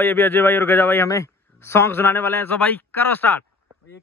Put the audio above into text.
ये भी अजय भाई और गजा भाई हमें सॉन्ग सुनाने वाले हैं। तो भाई करो स्टार्ट।